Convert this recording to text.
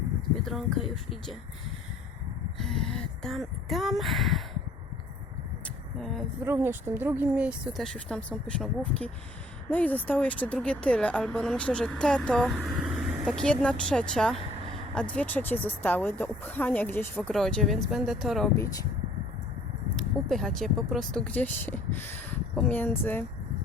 Biedronka już idzie tam i tam. Również w tym drugim miejscu też już tam są pysznogłówki. No i zostało jeszcze drugie tyle, albo no myślę, że te to tak 1/3, a 2/3 zostały do upchania gdzieś w ogrodzie, więc będę to robić. Upychać je po prostu gdzieś pomiędzy.